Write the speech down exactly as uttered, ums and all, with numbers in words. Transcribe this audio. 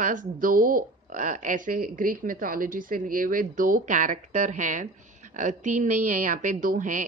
पास दो ऐसे Greek mythology से लिए हुए दो कैरेक्टर हैं, तीन नहीं है यहाँ पे, दो हैं।